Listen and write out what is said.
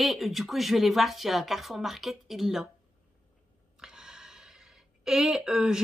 Et du coup, je vais aller voir si à Carrefour Market, il l'a. Et je